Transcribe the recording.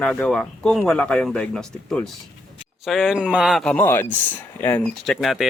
Ginagawa kung wala kayong diagnostic tools. So ayan mga kamods, yan, check natin.